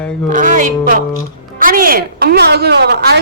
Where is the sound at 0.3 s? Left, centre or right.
Centre.